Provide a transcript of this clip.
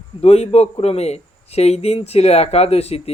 দৈবক্রমে সেই দিন ছিল একাদশী।